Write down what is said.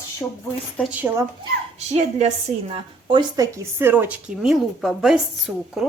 Щоб вистачило. Ще для сина ось такі сирочки Мілупа без цукру.